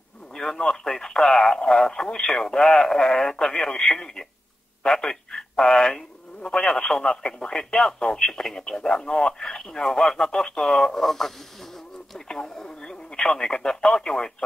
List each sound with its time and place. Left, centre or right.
0.3 s speech: centre
9.5 s radio: centre